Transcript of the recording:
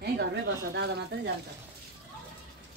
यहीँ घरमै बस्छ, दादा मात्रै जान्छ।